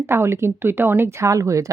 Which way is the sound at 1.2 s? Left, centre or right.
Right.